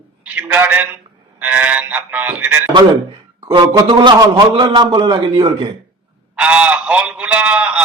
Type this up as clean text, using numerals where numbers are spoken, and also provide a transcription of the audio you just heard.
Kew garden আপনার এদের। বলেন, কতগুলো হল, হলগুলোর নাম বলেন আগে নিউ ইয়র্কে। হলগুলা।